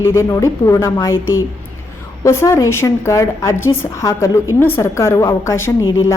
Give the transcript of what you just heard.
ಇಲ್ಲಿದೆ ನೋಡಿ ಪೂರ್ಣ ಮಾಹಿತಿ. ಹೊಸ ರೇಷನ್ ಕಾರ್ಡ್ ಅರ್ಜಿ ಹಾಕಲು ಇನ್ನೂ ಸರ್ಕಾರವು ಅವಕಾಶ ನೀಡಿಲ್ಲ.